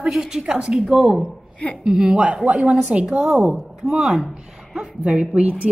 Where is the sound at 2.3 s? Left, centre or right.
Right.